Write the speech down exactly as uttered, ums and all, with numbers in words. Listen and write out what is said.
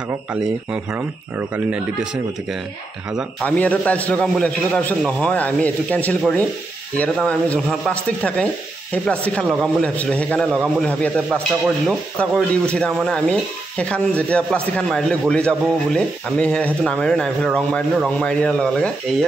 থাকক, কালি মই ভৰাম আৰু কালি নাইট ডিউটি আছে, গতিকে দেখা যাওক। আমি ইয়াতে টাইলছ লগাম বুলি ভাবিছিলোঁ, তাৰপিছত নহয়, আমি এইটো কেঞ্চেল কৰি ইয়াতে তাৰমানে আমি যোনখন প্লাষ্টিক থাকে সেই প্লাষ্টিকখন লগাম বুলি ভাবিছিলোঁ। সেইকাৰণে লগাম বুলি ভাবি ইয়াতে প্লাষ্টাৰ কৰি দিলোঁ। প্লাষ্টাৰ কৰি দি উঠি তাৰমানে আমি সেইখন যেতিয়া প্লাষ্টিকখন মাৰি দিলে গলি যাব বুলি আমি সেইটো নামাৰি নামি পেলাই ৰং মাৰি দিলোঁ। ৰং মাৰি দিয়াৰ লগে লগে এই।